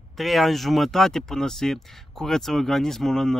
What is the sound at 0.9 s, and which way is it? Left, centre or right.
Speech, centre.